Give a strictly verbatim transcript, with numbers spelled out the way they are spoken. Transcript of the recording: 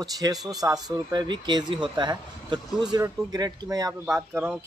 छः सौ सात सौ रुपये भी केजी होता है। तो to zero to grade की मैं यहाँ पे बात कर रहा हूँ।